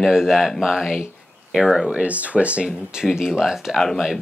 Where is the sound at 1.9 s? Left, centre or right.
Right.